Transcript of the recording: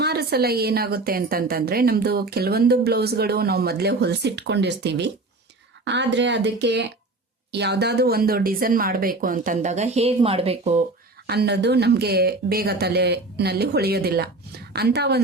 ಸುಮಾರು ಸಲ ಏನಾಗುತ್ತೆ ಅಂತಂತಂದ್ರೆ, ನಮ್ದು ಕೆಲವೊಂದು ಬ್ಲೌಸ್ಗಳು ನಾವು ಮೊದಲೇ ಹೊಲಿಸಿಟ್ಕೊಂಡಿರ್ತೀವಿ. ಆದ್ರೆ ಅದಕ್ಕೆ ಯಾವ್ದಾದ್ರು ಒಂದು ಡಿಸೈನ್ ಮಾಡಬೇಕು ಅಂತಂದಾಗ ಹೇಗ್ ಮಾಡಬೇಕು ಅನ್ನೋದು ನಮಗೆ ಬೇಗ ತಲೆನಲ್ಲಿ ಹೊಳೆಯೋದಿಲ್ಲ. ಅಂತ ಒಂದು.